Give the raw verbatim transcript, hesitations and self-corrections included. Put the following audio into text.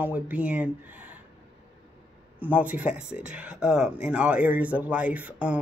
With being multifaceted um, in all areas of life. Um,